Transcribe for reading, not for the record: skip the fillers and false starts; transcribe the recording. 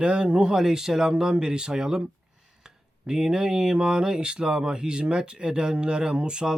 Nuh Aleyhisselam'dan beri sayalım. Dine, imana, İslam'a hizmet edenlere musallat.